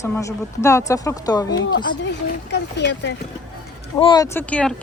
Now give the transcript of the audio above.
Це може бути. Да, це фруктові якісь. О, А дивись, тут конфеты. О, цукерки.